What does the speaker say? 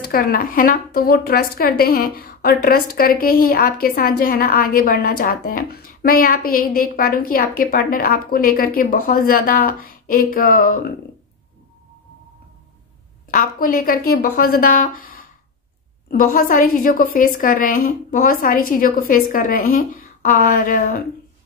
करना है ना, तो वो ट्रस्ट करते हैं और ट्रस्ट करके ही आपके साथ जो है ना आगे बढ़ना चाहते हैं। मैं यहाँ पे यही देख पा रही हूँ कि आपके पार्टनर आपको लेकर के बहुत ज़्यादा आपको लेकर के बहुत ज़्यादा बहुत सारी चीज़ों को फेस कर रहे हैं, बहुत सारी चीज़ों को फेस कर रहे हैं और।